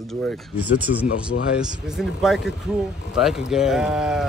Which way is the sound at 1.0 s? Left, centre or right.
Left.